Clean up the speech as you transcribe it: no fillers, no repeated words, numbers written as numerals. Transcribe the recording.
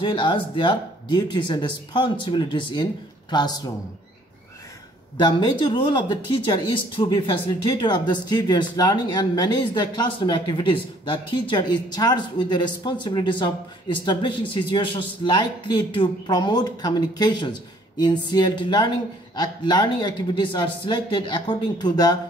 Well as their duties and responsibilities in classroom. The major role of the teacher is to be facilitator of the students' learning and manage the classroom activities. The teacher is charged with the responsibilities of establishing situations likely to promote communications. In CLT learning, learning activities are selected according to the